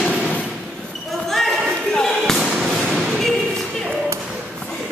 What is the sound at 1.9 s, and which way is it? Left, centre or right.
Basketball bounce, centre.